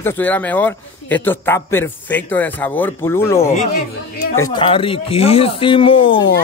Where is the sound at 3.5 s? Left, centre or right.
Left.